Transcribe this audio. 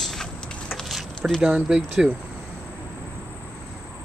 Pretty darn big too.